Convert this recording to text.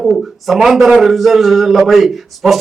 సమాంతర రిజర్వేషన్లపై స్పష్ట.